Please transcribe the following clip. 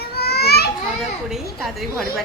বনুকে খাওয়া দাওয়া করেই তাড়াতাড়ি ঘরে।